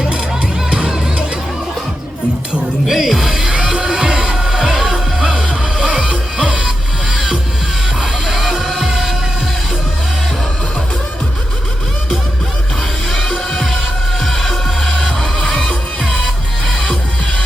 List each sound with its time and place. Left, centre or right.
2.8 s music: centre
3.3 s music: centre
6.7 s music: centre
13.1 s music: centre
16.8 s music: left